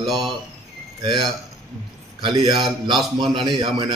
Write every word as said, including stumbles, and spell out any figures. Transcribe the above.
हे खाली ह्या last month आनी ह्या म्हयन्याक.